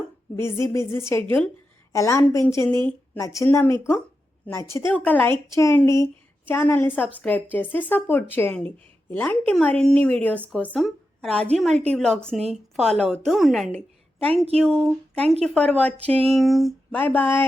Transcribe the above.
Busy busy schedule ఎలా అనిపించింది? నచ్చిందా మీకు? నచ్చితే ఒక లైక్ చేయండి, ఛానల్ని సబ్స్క్రైబ్ చేసి సపోర్ట్ చేయండి. ఇలాంటి మరిన్ని వీడియోస్ కోసం రాజీ మల్టీ వ్లాగ్స్ని ఫాలో అవుతూ ఉండండి. Thank you, thank you for watching. Bye bye.